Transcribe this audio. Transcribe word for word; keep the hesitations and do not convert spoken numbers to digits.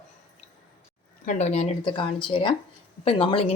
കണ്ടോ, ഞാനെടുത്ത് കാണിച്ചു തരാം. ഇപ്പം നമ്മളിങ്ങനെ.